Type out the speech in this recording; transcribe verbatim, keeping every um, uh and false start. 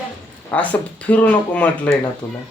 असं फिरू नको म्हटलंय ना तुला.